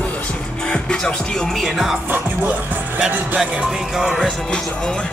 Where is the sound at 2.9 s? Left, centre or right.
Right.